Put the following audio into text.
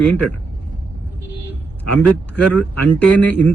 ఏంటట? అంబేద్కర్ అంటేనే.